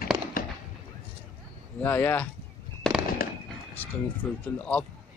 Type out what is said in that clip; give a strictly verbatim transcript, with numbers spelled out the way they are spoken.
Yeah, yeah. It's coming to up.